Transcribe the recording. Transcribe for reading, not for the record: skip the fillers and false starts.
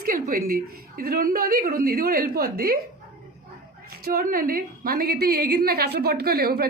వెళ్ళిపోయింది. ఇది రెండోది ఇక్కడ ఉంది, ఇది కూడా వెళ్ళిపోద్ది. చూడండి, మనకైతే ఎగిరినాక అసలు పట్టుకోలేము.